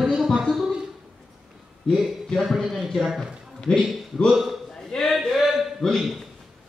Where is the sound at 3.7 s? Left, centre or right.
Left.